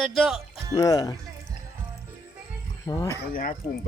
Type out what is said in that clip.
เออ โอ้ย เราจะหากุ้ง